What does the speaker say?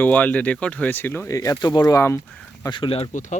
ওয়ার্ল্ডের রেকর্ড হয়েছিল। এত বড় আম আসলে আর কোথাও।